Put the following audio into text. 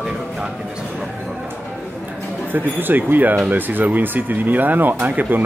Croccanti nel secondo primo piano. Senti, tu sei qui al Sisal Win City di Milano anche per un